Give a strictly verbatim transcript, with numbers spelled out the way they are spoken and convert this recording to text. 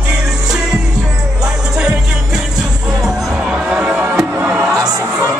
Get his cheese, like we're taking pictures. I said fuck.